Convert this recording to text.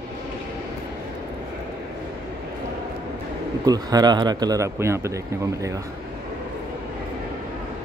बिल्कुल हरा हरा कलर आपको यहाँ पे देखने को मिलेगा।